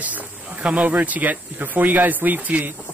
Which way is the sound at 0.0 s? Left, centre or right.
Right.